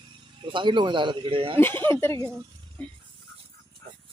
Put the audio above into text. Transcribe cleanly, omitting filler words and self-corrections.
तुला सांगितलं कोणी जायला तिकडे, हा? तर काय.